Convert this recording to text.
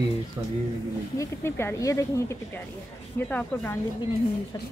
ये कितनी प्यारी, ये देखेंगे कितनी प्यारी है। ये तो आपको ब्रांडेड भी नहीं मिल सकती।